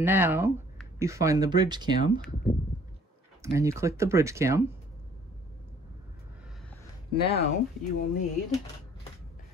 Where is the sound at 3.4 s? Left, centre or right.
Centre.